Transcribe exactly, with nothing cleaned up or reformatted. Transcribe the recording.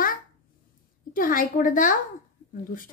একটু হাই করে দাও। দুষ্ট।